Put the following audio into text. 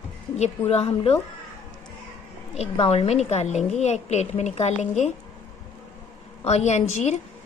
ये पूरा हम लोग एक बाउल में निकाल लेंगे या एक प्लेट में निकाल लेंगे। और ये अंजीर।